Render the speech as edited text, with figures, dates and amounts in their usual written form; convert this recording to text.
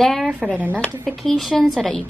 There for the notification so that you